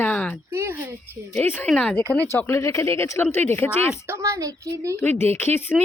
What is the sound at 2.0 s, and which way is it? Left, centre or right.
Speech, left.